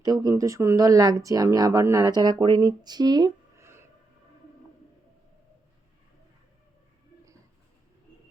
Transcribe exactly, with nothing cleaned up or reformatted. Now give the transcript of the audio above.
দেখতেও কিন্তু সুন্দর লাগছে। আমি আবার নাড়াচাড়া করে নিচ্ছি।